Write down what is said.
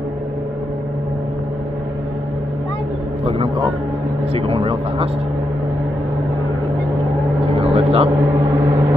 Look at him go. Is he going real fast? Is he gonna lift up?